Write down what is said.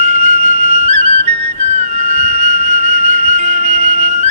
(no speech)